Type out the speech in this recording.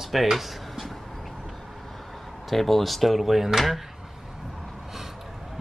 Space. Table is stowed away in there.